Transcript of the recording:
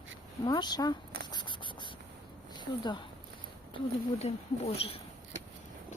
Маша, кс-кс-кс-кс. Сюди. Тут буде, боже.